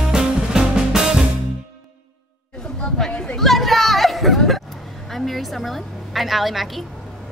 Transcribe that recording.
Blood Drive! I'm Mary Summerlin. I'm Allie Mackey.